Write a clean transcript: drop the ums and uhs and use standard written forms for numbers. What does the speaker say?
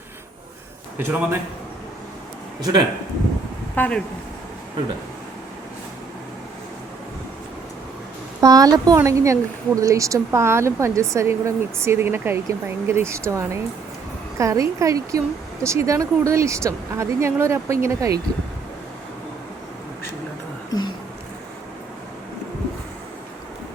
യശോടൻ വന്നേ, യശോട്ടൻ. പാലെടുക്കാം. ഇവിടെ. പാലപ്പം ആണെങ്കിൽ ഞങ്ങൾക്ക് കൂടുതൽ ഇഷ്ടം. പാലും പഞ്ചസാരയും കൂടെ മിക്സ് ചെയ്ത് ഇങ്ങനെ കഴിക്കാൻ ഭയങ്കര ഇഷ്ടമാണ്. കറിയും കഴിക്കും, പക്ഷേ ഇതാണ് കൂടുതൽ ഇഷ്ടം. ആദ്യം ഞങ്ങളൊരപ്പം ഇങ്ങനെ കഴിക്കും. രക്ഷയില്ലാട്ടാ.